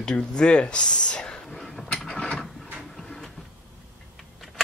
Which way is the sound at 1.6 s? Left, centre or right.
Centre.